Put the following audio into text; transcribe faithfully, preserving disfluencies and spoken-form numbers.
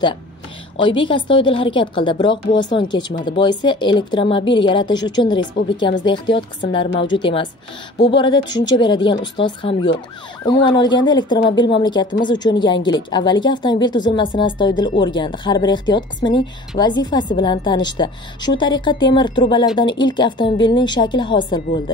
Oybek astoydil harakat qildi, biroq bu oson kechmadi. Boisi, elektromobil yaratish uchun respublikamizda ehtiyot qismlari mavjud emas. Bu borada tushuncha beradigan ustoz ham yo'q. Umuman olganda, elektromobil mamlakatimiz uchun yangilik. Avvaliga avtomobil tuzilmasini astoydil o'rgandi, har bir ehtiyot qismining vazifasi bilan tanishdi. Shu tariqa temir trubalardan ilk avtomobilning shakli hosil bo'ldi.